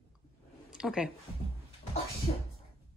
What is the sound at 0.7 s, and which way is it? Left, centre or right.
Speech, centre.